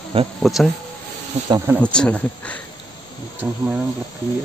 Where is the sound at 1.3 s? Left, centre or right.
Right.